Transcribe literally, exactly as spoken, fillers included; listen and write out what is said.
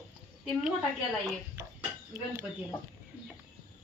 ते मोठा केला एक गणपतीला.